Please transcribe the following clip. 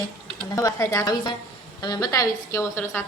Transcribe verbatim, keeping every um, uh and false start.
અને હવા થાય આવી જાય. તમને બતાવીશ કેવો સરસ આ.